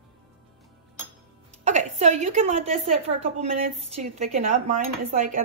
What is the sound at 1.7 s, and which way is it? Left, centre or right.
A woman's voice, right.